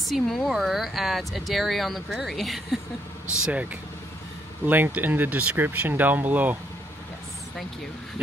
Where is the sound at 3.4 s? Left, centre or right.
Centre.